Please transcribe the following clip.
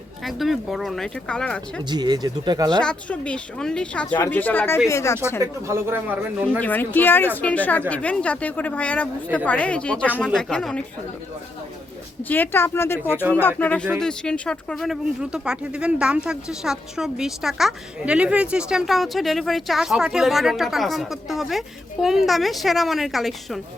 একদমই বড় না, এটা কালার আছে। জি, এই যে দুটো কালার। 720, অনলি 720 টাকায় পেয়ে যাচ্ছেন। একটু ভালো করে মারবেন। জি, মানে ক্লিয়ার স্ক্রিনশট দিবেন যাতে করে ভাইয়ারা বুঝতে পারে। এই যে জামা দেখেন, অনেক সুন্দর। যেটা আপনাদের পছন্দ আপনারা শুধু স্ক্রিনশট করবেন এবং দ্রুত পাঠিয়ে দিবেন। দাম থাকছে 720 টাকা। ডেলিভারি সিস্টেমটা হচ্ছে ডেলিভারি চার্জ পাঠিয়ে অর্ডারটা কনফার্ম করতে হবে। কম দামে সেরা মানের কালেকশন।